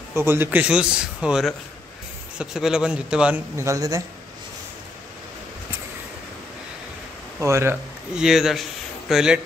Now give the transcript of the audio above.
वो कुलदीप के शूज़, और सबसे पहले अपन जूते बाहर निकाल देते हैं। और ये इधर टॉयलेट।